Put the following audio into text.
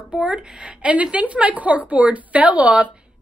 Board, and the thing to my corkboard fell off.